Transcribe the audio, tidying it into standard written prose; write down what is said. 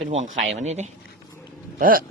เป็นห่วงไข่มันนี่ดิ เออ